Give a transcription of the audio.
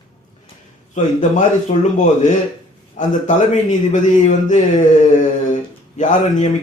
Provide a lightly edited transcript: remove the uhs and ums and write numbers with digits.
so இந்த மாதிரி சொல்லும்போது அந்த தலைமை நீதிபதி வந்து யாரை நியமிக்க